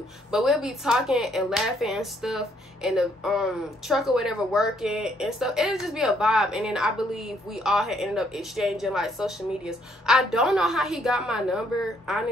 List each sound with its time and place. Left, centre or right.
0.3 s speech: centre